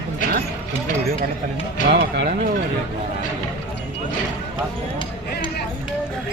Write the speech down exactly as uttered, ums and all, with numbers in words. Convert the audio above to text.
तुमचा व्हिडिओ काढत चालेल ना? वा वा, काढा ना.